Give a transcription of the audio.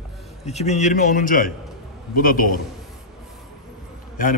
2020 10. ay. Bu da doğru. Yani.